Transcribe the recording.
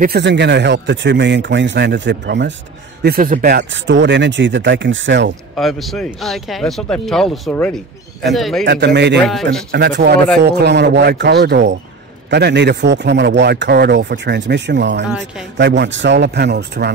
This isn't going to help the 2 million Queenslanders they've promised. This is about stored energy that they can sell. Overseas. Okay. That's what they've told us already. At the meeting. And that's why the 4 kilometre wide corridor. They don't need a 4 kilometre wide corridor for transmission lines. Okay. They want solar panels to run.